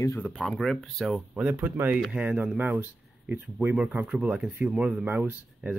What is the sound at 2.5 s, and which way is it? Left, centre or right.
Speech, right.